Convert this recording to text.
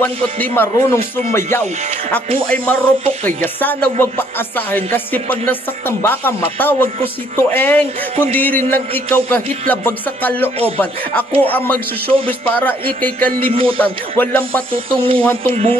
Ko't di marunong sumayaw. Ako ay marupok kaya sana wag paasahin, kasi pag nasaktan baka matawag ko si Toeng. Kundi rin lang ikaw kahit labag sa kalooban. Ako ang magsushowbiz para ikay kalimutan. Walang patutunguhan tong buhay.